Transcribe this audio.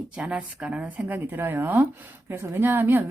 있지 않았을까라는 생각이 들어요. 그래서 왜냐하면